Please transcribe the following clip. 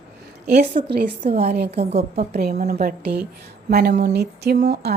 యేసుక్రీస్తు వారి యొక్క గొప్ప ప్రేమను బట్టి మనము నిత్యము.